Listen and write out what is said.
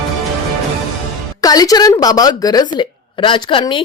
कालीचरण बाबा गरजले, राजकारणी.